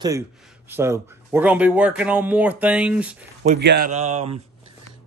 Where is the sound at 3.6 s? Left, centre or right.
Right.